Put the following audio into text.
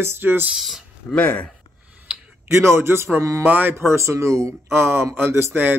It's just, man, you know, just from my personal understanding.